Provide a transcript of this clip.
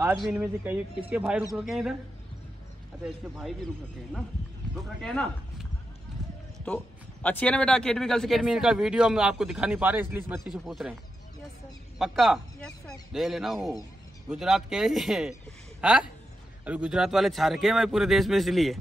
आज भी इनमें से कई किसके भाई रुक रखे हैं इधर? अच्छा, इसके भाई भी रुक रखे हैं ना, रुक रखे हैं ना। तो अच्छी है ना बेटा academy, girls academy. इनका वीडियो हम आपको दिखा नहीं पा रहे, इसलिए इस बच्ची से पूछ रहे हैं। Yes sir. पक्का? Yes sir. ले लेना वो गुजरात के। हाँ, अभी गुजरात वाले छा रखे हैं भाई पूरे देश में, इसलिए।